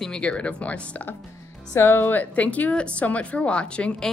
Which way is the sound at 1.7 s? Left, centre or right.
Left.